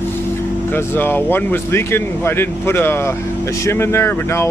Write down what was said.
Because one was leaking. I didn't put a shim in there, but now